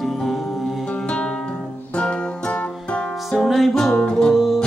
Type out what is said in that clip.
ရင် စုံနိုင်ဖို့ကို။